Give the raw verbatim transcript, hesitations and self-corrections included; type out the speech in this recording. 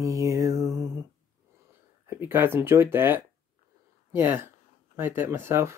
You. Hope you guys enjoyed that. Yeah, made that myself.